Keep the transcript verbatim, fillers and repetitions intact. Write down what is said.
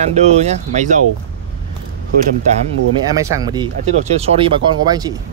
Lander nhá, máy dầu hơn trăm tám, mua mẹ máy xăng mà đi. À chết rồi, chết, sorry bà con có ba anh chị.